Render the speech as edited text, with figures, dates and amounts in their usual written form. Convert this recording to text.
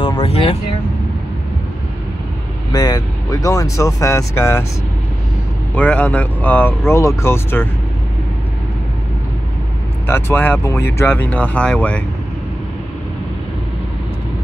Over here. Man, we're going so fast, guys. We're on a roller coaster. That's what happens when you're driving on a highway.